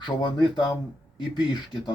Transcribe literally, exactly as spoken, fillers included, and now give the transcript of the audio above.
Що вони там і пішки там.